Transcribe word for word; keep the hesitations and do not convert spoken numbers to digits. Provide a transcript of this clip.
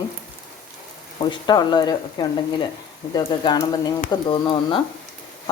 ഇഷ്ടമുള്ളവരൊക്കെ ഉണ്ടെങ്കിൽ ഇതൊക്കെ കാണുമ്പോൾ നിങ്ങൾക്കും തോന്നും ഒന്ന്.